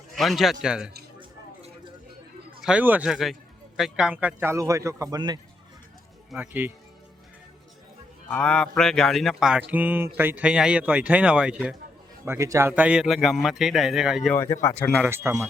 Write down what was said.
બંધ છે અત્યારે. થયું હશે કંઈ કંઈક કામકાજ ચાલુ હોય તો ખબર નહીં. બાકી આ આપણે ગાડીના પાર્કિંગ તઈ થઈને આવીએ તો અહીં થઈને અવાય છે. બાકી ચાલતા આવીએ એટલે ગામમાંથી ડાયરેક્ટ આવી જવાય છે પાછળના રસ્તામાં.